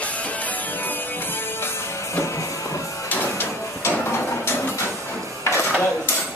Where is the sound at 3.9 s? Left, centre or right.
Left.